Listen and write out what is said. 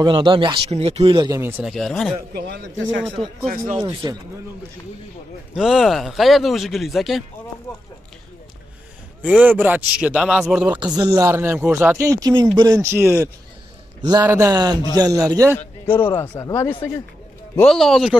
Olgan odam yaxshi kuniga to'ylarga minsin akalar. Mana 29 million so'm. Ha, qayerda o'sha gulingiz aka? Oromgohda. Братишка, Damas borda bir qizillarini ham ko'rsatgan 2001-yillaridan deganlarga ko'raverasizlar. Nima deysiz aka? Bo'ldi, hozir.